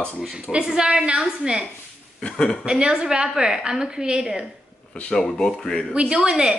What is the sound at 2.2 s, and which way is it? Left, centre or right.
Speech, centre.